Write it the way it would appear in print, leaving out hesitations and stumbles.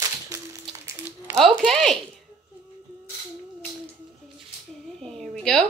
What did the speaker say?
Okay. Here we go.